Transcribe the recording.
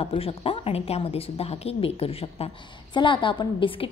वापरू शकता आणि त्यामध्ये सुद्धा हा केक बेक करू शकता. चला आता आपण बिस्किट.